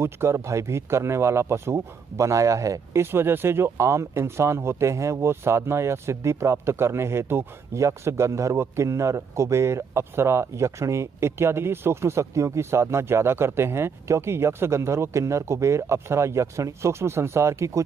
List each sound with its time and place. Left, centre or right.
0.0 s a man's voice: right